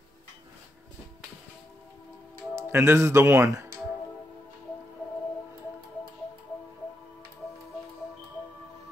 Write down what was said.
And this is the one.